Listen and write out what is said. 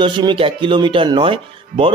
.1 kilometre নয়, বরং।